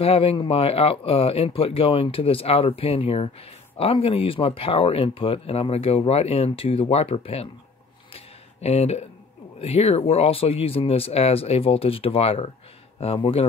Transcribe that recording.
Having my input going to this outer pin here, I'm going to use my power input and I'm going to go right into the wiper pin. And here we're also using this as a voltage divider. We're going to